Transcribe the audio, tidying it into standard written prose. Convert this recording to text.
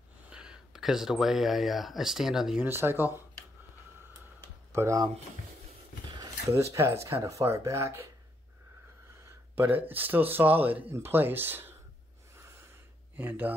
because of the way I stand on the unicycle. But so this pad's kind of far back, but it's still solid in place. And